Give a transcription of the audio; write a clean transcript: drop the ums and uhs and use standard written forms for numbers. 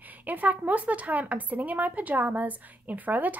In fact, most of the time I'm sitting in my pajamas in front of the